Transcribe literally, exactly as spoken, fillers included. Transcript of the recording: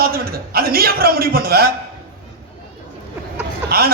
சாத்த வேண்டியது. அது நீ எப்படி முடிவு பண்ணுவ? ஆனா.